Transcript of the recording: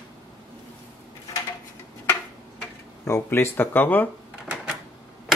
Now place the cover.